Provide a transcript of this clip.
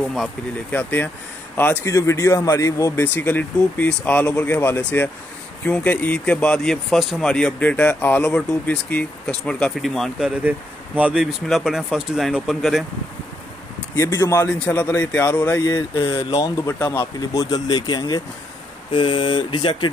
हम आपके लिए लेके आते हैं। आज की जो वीडियो है हमारी वो basically 2 piece all over के हवाले से है, क्योंकि ईद के बाद ये फर्स्ट हमारी अपडेट है all over 2 piece की। कस्टमर काफ़ी डिमांड कर रहे थे। मुआज़ भाई बिस्मिल्लाह पढ़ें, first design open करें। ये भी जो माल इंशाअल्लाह ताला ये तैयार हो रहा है, ये लॉन दुपट्टा हम आपके लिए बहुत जल्द लेके आएंगे। रिजेक्टेड।